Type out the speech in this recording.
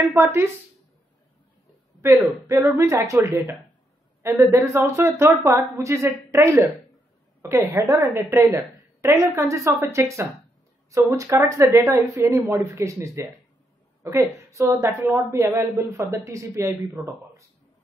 Second part is payload. Payload means actual data. And there is also a third part which is a trailer. Okay, header and a trailer. Trailer consists of a checksum, so which corrects the data if any modification is there. Okay, so that will not be available for the TCP/IP protocols.